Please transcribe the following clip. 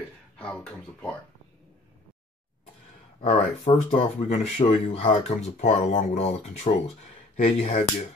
How it comes apart. All right, first off, we're going to show you how it comes apart along with all the controls. Here you have your